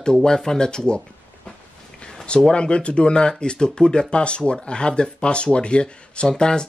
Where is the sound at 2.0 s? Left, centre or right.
Centre.